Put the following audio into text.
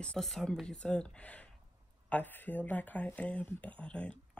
For some reason, I feel like I am, but I don't.